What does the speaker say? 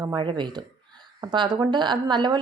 മഴ പെയ്തു. അപ്പോൾ അതുകൊണ്ട് അത് നല്ലപോലെ.